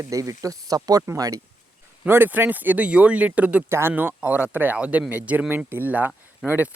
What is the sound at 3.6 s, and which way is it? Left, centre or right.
Speech, right.